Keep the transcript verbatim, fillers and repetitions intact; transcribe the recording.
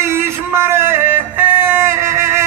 Maré.